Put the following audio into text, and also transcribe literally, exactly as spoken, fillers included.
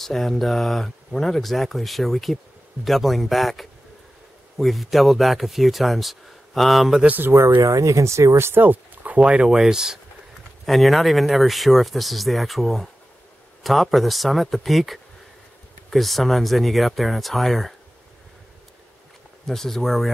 And uh, we're not exactly sure. We keep doubling back. We've doubled back a few times. Um, but this is where we are, and you can see we're still quite a ways. And you're not even ever sure if this is the actual top or the summit, the peak, because sometimes then you get up there and it's higher. This is where we are.